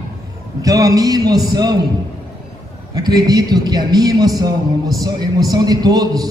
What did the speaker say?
Então a minha emoção, acredito que a minha emoção, a emoção de todos.